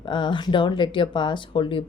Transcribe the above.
Don't let your past hold you.